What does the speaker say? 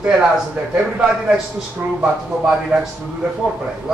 Tell us that everybody likes to screw, but nobody likes to do the foreplay.